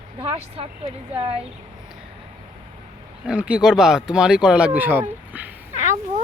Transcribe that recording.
ঘাস ছাক করে যায়। এখন কি করবা, তোমারই করা লাগবে সব।